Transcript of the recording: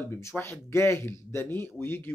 مش واحد جاهل دنيء ويجي.